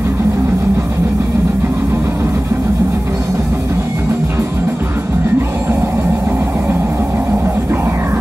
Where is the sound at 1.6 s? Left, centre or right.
Right.